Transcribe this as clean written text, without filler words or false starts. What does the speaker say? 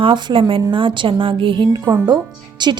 Half ಲೆಮನ್ನ ಚೆನ್ನಾಗಿ ಹಿಂಡ್ಕೊಂಡು.